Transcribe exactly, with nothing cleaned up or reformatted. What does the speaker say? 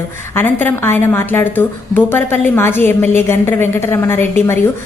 అనంతరం ఆయన మాట్లాడుతూ భూపాలపల్లి మాజీ ఎమ్మెల్యే గండ్ర వెంకటరమణారెడ్డి మరియు